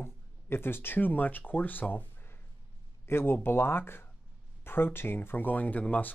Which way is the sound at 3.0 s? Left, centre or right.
Left.